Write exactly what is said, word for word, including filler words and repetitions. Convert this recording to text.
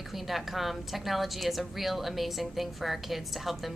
Queen dot com. Technology is a real amazing thing for our kids to help them.